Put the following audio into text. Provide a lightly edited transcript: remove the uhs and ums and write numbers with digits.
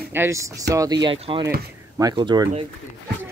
I just saw the iconic Michael Jordan.